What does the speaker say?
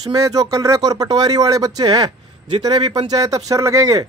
उसमें जो क्लर्क और पटवारी वाले बच्चे हैं, जितने भी पंचायत अफसर लगेंगे।